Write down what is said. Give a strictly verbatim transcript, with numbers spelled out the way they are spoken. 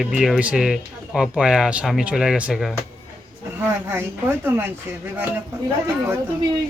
বিয়ে হয়েছে, অপয়া, স্বামী চলে গেছে গা। হয় ভাই, কই তো মানুষে বিভিন্ন কথা কয় তো।